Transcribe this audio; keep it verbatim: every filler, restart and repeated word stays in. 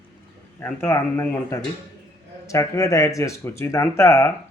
ఎంతో అందంగా ఉంటుంది, చక్కగా తయారు చేసుకోవచ్చు ఇదంతా.